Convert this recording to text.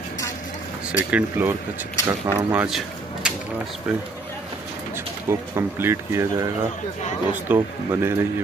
Second floor का छत का काम आज होगा, इस पर छत को कंप्लीट किया जाएगा। तो दोस्तों बने रहिए।